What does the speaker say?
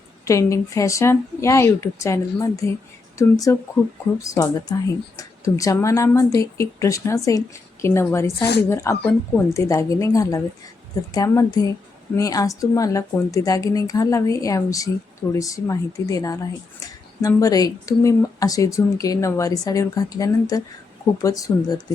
Trending fashion या YouTube चॅनलमध्ये तुमचं खूप खूप स्वागत आहे. तुमच्या मनामध्ये एक प्रश्न असेल की नऊवारी साडीवर आपण कोणते दागिने घालावे, तर त्यामध्ये मी आज तुम्हाला कोणते दागिने घालावे याविषयी थोडीशी माहिती देणार आहे. नंबर 1, तुम्ही असे झुमके नऊवारी साडीवर घातल्यानंतर खूपच सुंदर दिसतात.